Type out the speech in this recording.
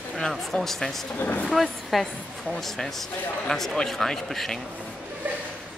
Ja, frohes Fest. Frohes Fest. Frohes Fest. Lasst euch reich beschenken.